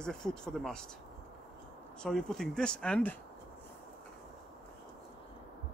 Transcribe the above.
Is a foot for the mast. So you're putting this end.